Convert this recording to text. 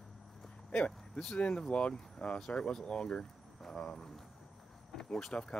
Anyway, this is the end of the vlog. Sorry it wasn't longer. More stuff coming.